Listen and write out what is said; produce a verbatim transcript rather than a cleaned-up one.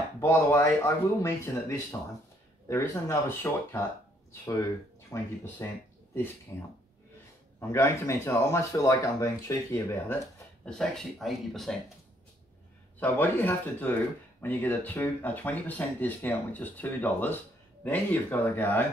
By the way, I will mention it this time, there is another shortcut to twenty percent discount. I'm going to mention, I almost feel like I'm being cheeky about it. It's actually eighty percent. So what do you have to do when you get a two, a twenty percent discount, which is two dollars? Then you've got to go